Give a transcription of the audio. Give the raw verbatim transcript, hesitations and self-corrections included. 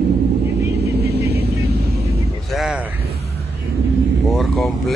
O sea, por completo.